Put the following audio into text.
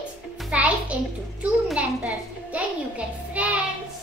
5 into 2 numbers, then you get friends.